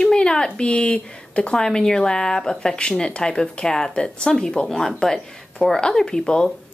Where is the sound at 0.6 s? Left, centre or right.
Centre.